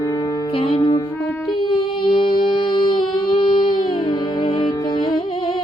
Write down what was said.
কেন ফোটে?